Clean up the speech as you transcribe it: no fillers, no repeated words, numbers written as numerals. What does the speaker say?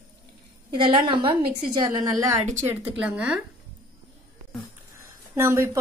இதெல்லாம் நம்ம மிக்சி ஜாரில் நல்லா அடித்து எடுத்துக்கலாங்க. நம்ம இப்போ